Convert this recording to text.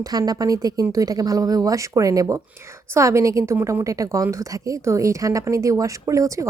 ঠান্ডা পানিতে কিন্তু এটাকে ভালোভাবে ওয়াশ করে নেব। সয়াবিনে কিন্তু মোটামুটি একটা গন্ধ থাকে, তো এই ঠান্ডা পানি দিয়ে ওয়াশ করলে হচ্ছে।